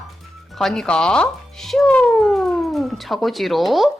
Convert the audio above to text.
건이가 슝 차고지로.